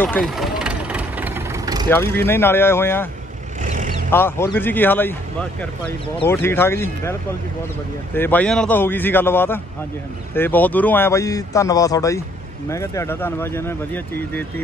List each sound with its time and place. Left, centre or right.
0.0 s vehicle: centre
2.2 s speech: centre
3.6 s vehicle: right
4.1 s speech: centre
6.2 s speech: centre